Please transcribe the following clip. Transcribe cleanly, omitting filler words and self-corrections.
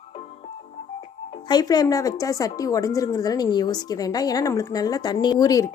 High ஃப்ளேமில் வச்சா சட்டி உடஞ்சிருங்கிறதெல்லாம் நீங்கள் யோசிக்க வேண்டாம். ஏன்னா நம்மளுக்கு நல்லா தண்ணி ஊறி இருக்கு.